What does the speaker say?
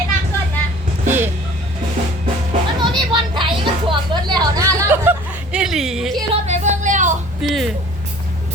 นั่งเกินนะ ที่ มันบ่มีบอลไถมันถ่วมเบิดแล้วนะแล้ว อีหลี ขี่รถไปเบิ่งแล้ว ที่